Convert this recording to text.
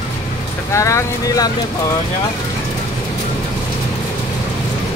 Sekarang ini lantai bawahnya.